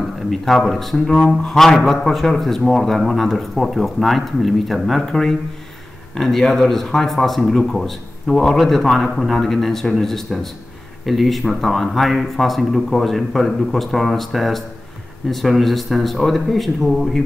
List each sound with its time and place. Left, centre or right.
0.3 s speech: centre